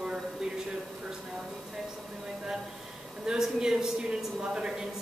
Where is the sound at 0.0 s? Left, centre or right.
Centre.